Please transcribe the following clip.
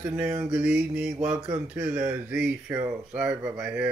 Afternoon, good evening. Welcome to the Z Show. Sorry about my hair.